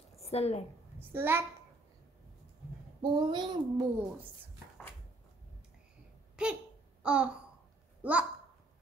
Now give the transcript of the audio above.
Select. Select bowling balls. Pick a lock.